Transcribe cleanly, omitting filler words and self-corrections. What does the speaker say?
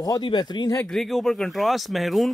बहुत ही बेहतरीन है। ग्रे के ऊपर कंट्रास्ट, मेरून।